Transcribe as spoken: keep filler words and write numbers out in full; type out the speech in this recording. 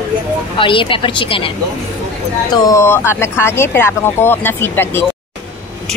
और ये pepper chicken है। तो अब मैं खा के फिर आप लोगों को अपना फीडबैक देती हूँ।